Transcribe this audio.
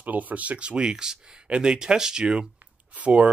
For 6 weeks, and they test you for